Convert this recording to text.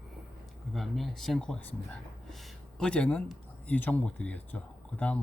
그 다음에 센코가 있습니다. 어제는 이 종목들이었죠. 그 다음.